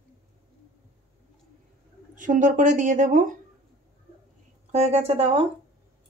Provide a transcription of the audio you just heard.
সুন্দর করে দিয়ে দেব। হয়ে গেছে দেওয়া।